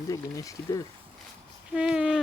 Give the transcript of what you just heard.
Güneş gider.